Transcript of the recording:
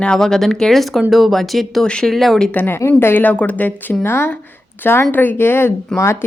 ಅವಾಗ ಅದನ್ನು ಕೇಳಿಸ್ಕೊಂಡು ಅಜಿತ್ತು ಶಿಳ್ಳೆ ಹೊಡಿತಾನೆ. ಏನು ಡೈಲಾಗ್ ಹೊಡೆದೆ ಚಿನ್ನ, ಜಾಂಡ್ರಿಗೆ ಮಾತಿ.